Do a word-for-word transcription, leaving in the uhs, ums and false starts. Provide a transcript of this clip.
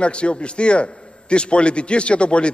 Αξιοπιστία της πολιτικής και των πολιτικών.